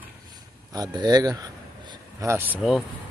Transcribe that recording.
Adega, ração.